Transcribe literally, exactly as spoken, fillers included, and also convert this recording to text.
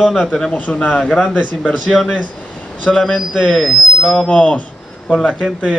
Zona tenemos unas grandes inversiones. Solamente hablábamos con la gente.